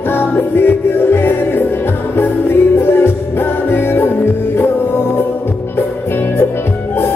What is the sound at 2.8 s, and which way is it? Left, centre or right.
Music, left.